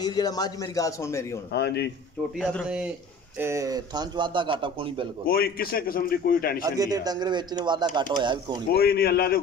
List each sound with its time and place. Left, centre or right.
0.0 s a man's voice: centre
1.5 s speech: left
2.3 s a man's voice: centre; by 5.0 s right
5.2 s a man's voice: left
6.6 s speech: centre
8.6 s a man's voice: left